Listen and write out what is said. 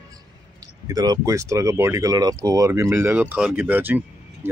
इधर आपको इस तरह का बॉडी कलर आपको और भी मिल जाएगा, थार की बैचिंग।